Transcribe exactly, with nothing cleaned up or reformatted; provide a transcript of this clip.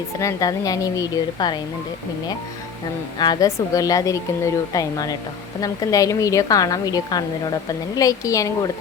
Reason എന്താണെന്ന് ഞാൻ ഈ വീഡിയോയിൽ പറയുന്നുണ്ട്. പിന്നെ ആകെ സുഖമില്ലാതിരിക്കുന്നൊരു ടൈമാണ് കേട്ടോ. അപ്പോൾ നമുക്ക് എന്തായാലും വീഡിയോ കാണാം. വീഡിയോ കാണുന്നതിനോടൊപ്പം തന്നെ ലൈക്ക് ചെയ്യാനും കൂടെ.